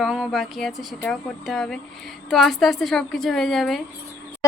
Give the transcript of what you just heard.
রঙও বাকি আছে, সেটাও করতে হবে। তো আস্তে আস্তে সব কিছু হয়ে যাবে।